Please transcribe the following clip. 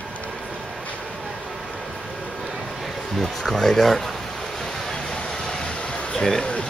Mid sky there.